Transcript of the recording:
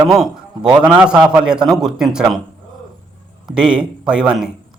బోధనా సాఫల్యతను గుర్తించడము. డి పైవన్నీ.